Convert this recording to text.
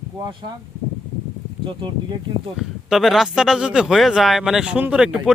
কুয়াশা চতুর্দিকে কিন্তু। তবে রাস্তাটা যদি হয়ে যায় মানে সুন্দর একটু।